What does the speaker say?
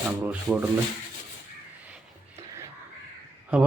ആ ബ്രോഷ് ബോർഡറിൽ. അപ്പോൾ.